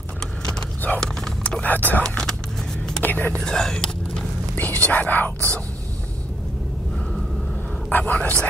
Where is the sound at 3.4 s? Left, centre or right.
Centre.